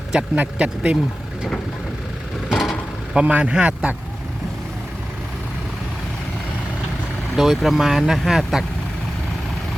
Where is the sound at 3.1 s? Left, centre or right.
Right.